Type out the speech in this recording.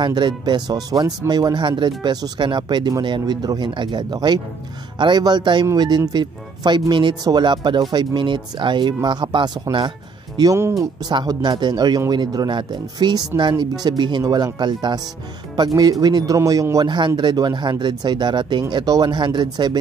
100 pesos. Once may 100 pesos ka na, pwede mo na yan withdrawin agad, okay? Arrival time within 5 minutes, so wala pa daw 5 minutes ay makakapasok na yung sahod natin or yung winidraw natin. Fees none, ibig sabihin walang kaltas. Pag winidraw mo yung 100, 100 sa'yo darating. Ito 170.